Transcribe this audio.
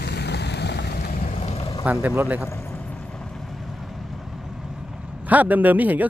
ควันเต็มรถเลยครับ ภาพเดิมๆที่เห็นก็